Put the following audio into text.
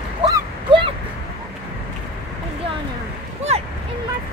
What? Quick! He's gone now. What? In my